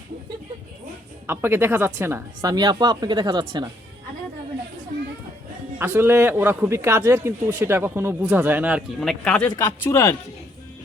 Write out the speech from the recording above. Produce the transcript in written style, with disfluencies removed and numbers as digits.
আপনাকে দেখা যাচ্ছে না সামিয়া আপা, আপনাকে দেখা যাচ্ছে না। আসলে ওরা খুবই কাজের, কিন্তু সেটা কখনো বোঝা যায় না আর কি, মানে কাজের কাজচুরা আর কি।